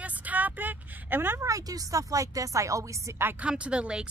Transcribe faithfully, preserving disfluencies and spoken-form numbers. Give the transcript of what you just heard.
Topic. And whenever I do stuff like this, I always see, I come to the lake.